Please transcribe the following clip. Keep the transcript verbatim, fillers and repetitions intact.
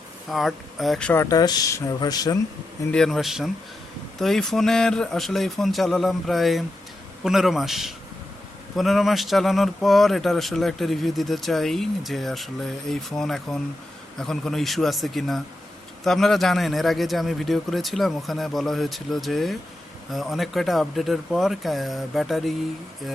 আট একশো আঠাশ version, Indian version. তো এই ফোনের আসলে এই ফোন চালালাম প্রায় পনেরো মাস। পনেরো মাস চালানোর পর এটার আসলে একটা রিভিউ দিতে চাই যে আসলে এই ফোন এখন এখন কোনো ইস্যু আছে কি না। তো আপনারা জানেন, এর আগে যে আমি ভিডিও করেছিলাম ওখানে বলা হয়েছিল যে অনেক কয়টা আপডেটের পর ব্যাটারি।